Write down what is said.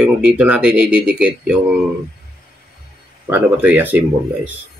Yung dito natin ididikit yung paano ba ito i-assemble, guys.